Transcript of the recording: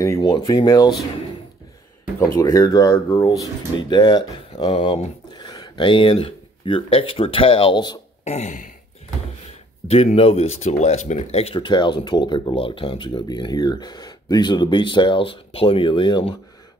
Anyone females. Comes with a hair dryer, girls, if you need that. And your extra towels. Didn't know this till the last minute. Extra towels and toilet paper a lot of times are going to be in here. These are the beach towels, plenty of them.